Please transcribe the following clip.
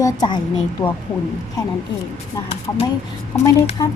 อใจในตัวคุณแค่นั้นเองนะคะเขาไม่ได้คาด